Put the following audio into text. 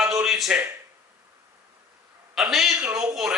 દોરી છે. અનેક લોકો.